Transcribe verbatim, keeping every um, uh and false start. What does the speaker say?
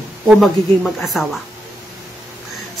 o magiging mag-asawa.